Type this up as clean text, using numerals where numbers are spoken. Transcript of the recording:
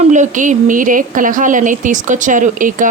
లోకి మీరే కలహాలని తీసుకొచ్చారు. ఇక.